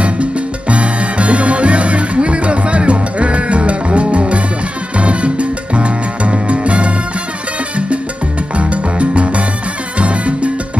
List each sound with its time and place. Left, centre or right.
0.0 s salsa music: right
4.9 s music: right
8.5 s music: right
9.9 s salsa music: right